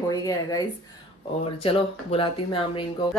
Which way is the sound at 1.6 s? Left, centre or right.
Centre.